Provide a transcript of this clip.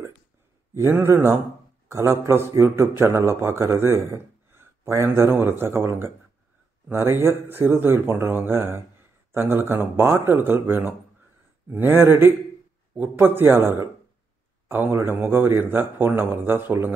இன்று நாம் கலா plus YouTube சேனலில் பார்க்கறது பயன் தரும் ஒரு தகவலுங்க. நிறைய சிறு தொழில் பண்ணுறவங்க தங்களுக்கான பாட்டில்கள் வேணும். நேரடி உற்பத்தியாளர்கள் அவங்களோட முகவரி இருந்தால், ஃபோன் நம்பர் இருந்தால் சொல்லுங்கள்.